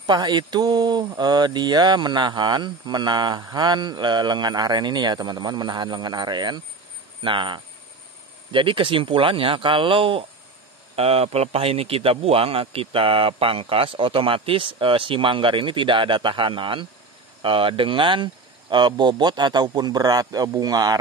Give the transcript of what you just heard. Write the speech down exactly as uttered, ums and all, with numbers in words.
Pelepah itu eh, dia menahan, menahan lengan aren ini ya teman-teman, menahan lengan aren. Nah, jadi kesimpulannya kalau eh, pelepah ini kita buang, kita pangkas, otomatis eh, si manggar ini tidak ada tahanan eh, dengan eh, bobot ataupun berat eh, bunga.